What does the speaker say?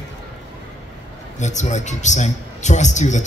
That's what I keep saying. Trust you that.